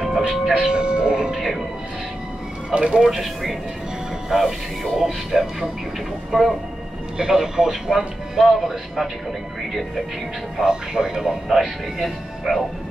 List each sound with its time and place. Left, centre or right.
0.3 s speech: centre
0.7 s speech: right
1.3 s speech: centre
2.7 s speech: right
3.0 s speech: centre
10.6 s speech: centre
11.2 s speech: centre